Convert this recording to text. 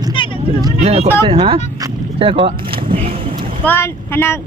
Saan ko? Ha? Saan ko? Kuan, kanang.